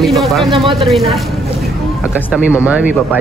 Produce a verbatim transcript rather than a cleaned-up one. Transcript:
Y no alcanzamos a terminar. Acá está mi mamá y mi papá.